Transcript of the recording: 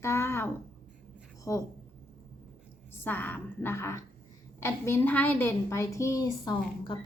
9 6 3 นะคะ แอดมินให้เด่นไปที่ 2 กับ